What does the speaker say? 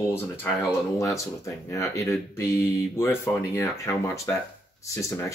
And a tail and all that sort of thing. Now, it'd be worth finding out how much that system actually